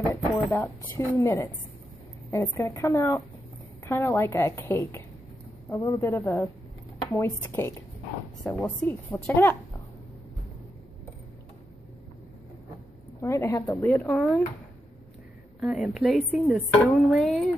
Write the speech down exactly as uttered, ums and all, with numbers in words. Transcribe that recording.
It for about two minutes, and it's gonna come out kind of like a cake, a little bit of a moist cake. So we'll see. We'll check it out. All right, I have the lid on. I am placing the Stoneway.